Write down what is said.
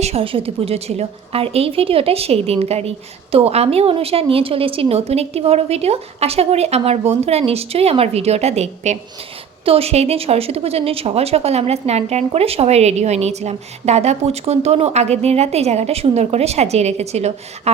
সরস্বতী পুজো ছিল আর এই ভিডিওটা সেই দিনকারই। তো আমি অনুষা নিয়ে চলে এসেছি নতুন একটি বড় ভিডিও। আশা করি আমার বন্ধুরা নিশ্চয়ই আমার ভিডিওটা দেখবে। তো সেই দিন সরস্বতী পুজোর দিন সকাল সকাল আমরা স্নান টান করে সবাই রেডি হয়ে নিয়েছিলাম। দাদা, পুচকুন, তনু আগের দিন রাতে এই জায়গাটা সুন্দর করে সাজিয়ে রেখেছিল।